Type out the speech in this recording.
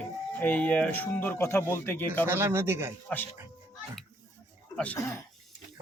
এই সুন্দর কথা বলতে গিয়ে কারণ আসে আসে।